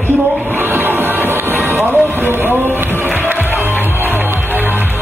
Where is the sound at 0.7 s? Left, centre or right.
Right.